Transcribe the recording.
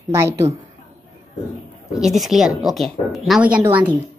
by 2. Is this clear? Okay. Now we can do one thing.